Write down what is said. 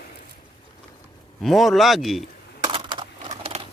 More lagi.